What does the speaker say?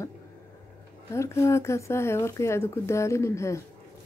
Marka waa kaasaahe, warkayaa idinku daalinin he.